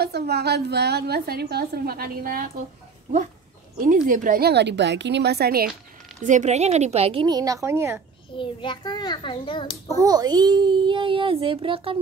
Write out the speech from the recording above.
Semangat banget Mas Hanif kalau suruh makan Inaco. Wah, ini zebranya nggak dibagi nih Mas Hanif. Zebranya nggak dibagi nih Inaconya. Zebra kan makan rumput. Oh iya ya, zebra kan.